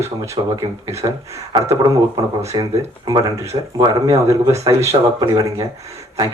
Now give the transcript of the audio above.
So much for working with me, sir. அடுத்த படமும் work பண்ண போகிறோம் சேர்ந்து. ரொம்ப நன்றி சார். ரொம்ப அருமையாக வந்து ரொம்ப ஸ்டைலிஷாக ஒர்க் பண்ணி வரீங்க. Thank you.